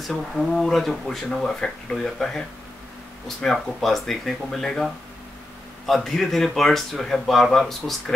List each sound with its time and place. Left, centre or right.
0.0 s speech: centre